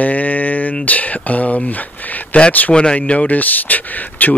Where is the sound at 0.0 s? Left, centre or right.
Left.